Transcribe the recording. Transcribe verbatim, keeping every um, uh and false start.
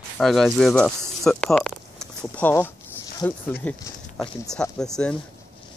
Alright guys, we have about a foot putt for par. Hopefully I can tap this in.